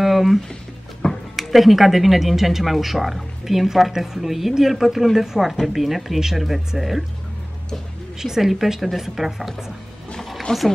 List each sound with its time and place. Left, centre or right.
0.0 s a sound: centre
1.3 s a woman's voice: centre
8.2 s a woman's voice: centre
10.5 s speech: centre